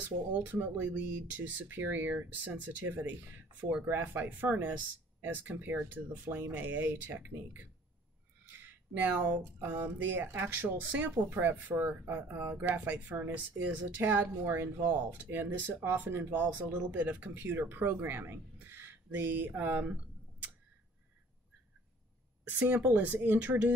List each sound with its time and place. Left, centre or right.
0.0 s speech: right
22.5 s speech: centre